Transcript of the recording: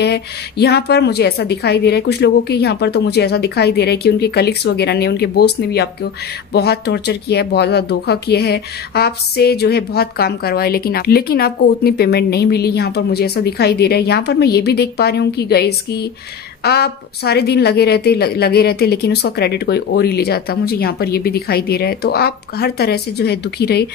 है। यहाँ पर मुझे ऐसा दिखाई दे रहा है कुछ लोगों के यहाँ पर तो मुझे ऐसा दिखाई दे रहा है कि उनके कलीग्स वगैरह ने, उनके बॉस ने भी आपको बहुत टॉर्चर किया है, बहुत ज़्यादा धोखा किया है, आपसे जो है बहुत काम करवाए, लेकिन आपको उतनी पेमेंट नहीं मिली। यहाँ पर मुझे ऐसा दिखाई दे रहा है। यहाँ पर मैं ये भी देख पा रही हूँ कि गाइस की आप सारे दिन लगे रहते लगे रहते, लेकिन उसका क्रेडिट कोई और ही ले जाता। मुझे यहाँ पर ये भी दिखाई दे रहा है। तो आप हर तरह से जो है दुखी रहे।